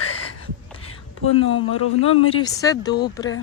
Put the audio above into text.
По номеру. В номері все добре.